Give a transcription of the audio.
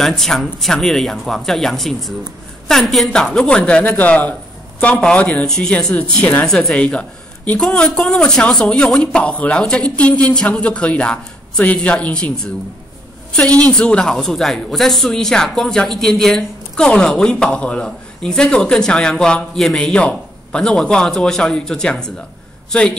欢强烈的阳光，叫阳性植物。但颠倒，如果你的那个光饱和点的曲线是浅蓝色这一个，你光那么强有什么用？我已经饱和了，我加一点点强度就可以啦。这些就叫阴性植物。所以阴性植物的好处在于，我在树荫下，光只要一点点够了，我已经饱和了。你再给我更强的阳光也没用，反正我光合作用效率就这样子了。所以。